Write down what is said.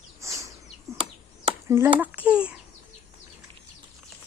Ang lalaki.